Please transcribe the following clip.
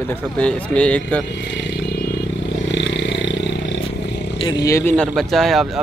देख सकते हैं इसमें एक ये भी नर बच्चा है। आप।